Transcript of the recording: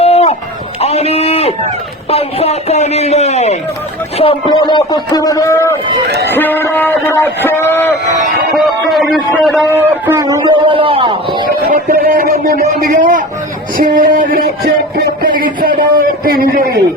आणि पंचाचा निर्णय. संपलेल्या कुस्तीमध्ये शिवराज राक्षे पोकळगीच्या डावावरती विजय झाला. पत्रकार बंधू, नोंद घ्या, शिवराज राक्षे पोकळगीच्या डावावरती विजयी.